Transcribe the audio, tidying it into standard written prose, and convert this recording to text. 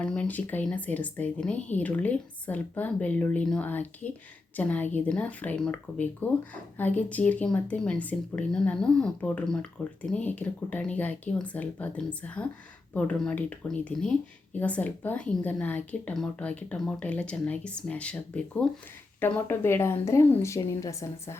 ಒಣಮೆಣ್ಸಿಕಾಯಿನ ಸೇರಿಸ್ತಾ ಇದ್ದೀನಿ. ಈರುಳ್ಳಿ, ಸ್ವಲ್ಪ ಬೆಳ್ಳುಳ್ಳಿನೂ ಹಾಕಿ ಚೆನ್ನಾಗಿ ಇದನ್ನು ಫ್ರೈ ಮಾಡ್ಕೋಬೇಕು. ಹಾಗೆ ಜೀರಿಗೆ ಮತ್ತು ಮೆಣಸಿನ ಪುಡಿನೂ ನಾನು ಪೌಡ್ರ್ ಮಾಡ್ಕೊಳ್ತೀನಿ. ಯಾಕೆಂದರೆ ಕುಟಾಣಿಗೆ ಹಾಕಿ ಒಂದು ಸ್ವಲ್ಪ ಅದನ್ನು ಸಹ ಪೌಡ್ರ್ ಮಾಡಿ ಇಟ್ಕೊಂಡಿದ್ದೀನಿ. ಈಗ ಸ್ವಲ್ಪ ಹಿಂಗನ್ನು ಹಾಕಿ, ಟೊಮೊಟೊ ಹಾಕಿ, ಟೊಮೊಟೊ ಎಲ್ಲ ಚೆನ್ನಾಗಿ ಸ್ಮ್ಯಾಶ್ ಆಗಬೇಕು. ಟೊಮೊಟೊ ಬೇಡ ಅಂದರೆ ಹುಣಸೆಹಣ್ಣಿನ ರಸನೂ ಸಹ.